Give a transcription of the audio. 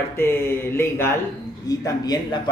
Parte legal y también la